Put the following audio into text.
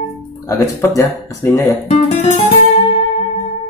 Agak cepet ya aslinya ya.